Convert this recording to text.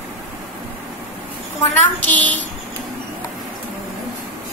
তোমার নাম কি?